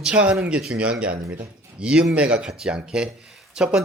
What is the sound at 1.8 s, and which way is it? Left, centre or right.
Speech, centre.